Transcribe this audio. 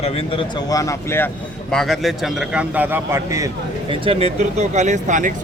रवींद्र चव्हाण, आपल्या भागातले चंद्रकांत दादा पाटील यांच्या नेतृत्वाखाली स्थानिक.